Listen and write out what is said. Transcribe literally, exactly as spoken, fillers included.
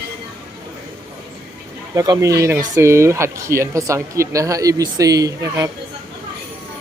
แล้วก็มีหนังสือหัดเขียนภาษาอังกฤษนะฮะ A B C นะครับ